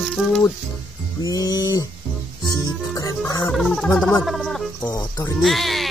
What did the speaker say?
Siput. Wih, siput keren banget nih teman-teman. Kotor nih.